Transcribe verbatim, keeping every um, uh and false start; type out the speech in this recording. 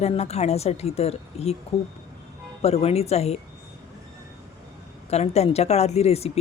यांना खाण्यासाठी तर ही खूप पर्वणीच आहे, कारण त्यांच्या काळातली रेसिपी.